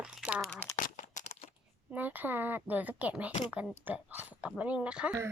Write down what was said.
ตาย นะคะ เดี๋ยวจะแกะมาให้ดูกันแต่ขอตอบแป๊บนึงนะคะ